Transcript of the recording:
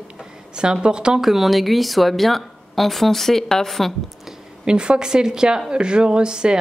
C'est important que mon aiguille soit bien enfoncée à fond. Une fois que c'est le cas, je resserre.